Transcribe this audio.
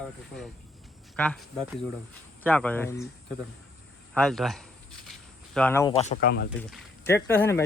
કા? દાંતી જોડાવ. ક્યાં કરે? ખેતર. હાલ તો હાલ. તો આ નવું પાછું કામ હાલતું છે. ટ્રેક્ટર છે ને ભાઈ.